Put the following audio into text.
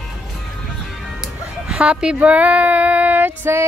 Happy birthday!